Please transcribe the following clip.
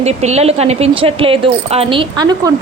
పిల్లలు కనిపించట్లేదు అని అనుకుంటుంది.